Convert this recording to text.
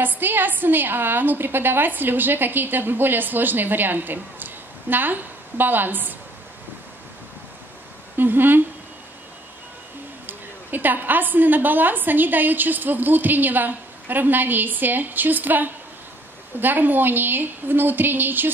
Простые асаны, а преподаватели уже какие-то более сложные варианты. На баланс. Угу. Итак, асаны на баланс, они дают чувство внутреннего равновесия, чувство гармонии внутренней, чувство